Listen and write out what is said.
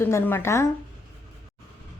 అనమాట.